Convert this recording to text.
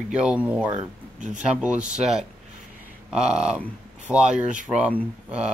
Gilmore, The Temple is Set, flyers from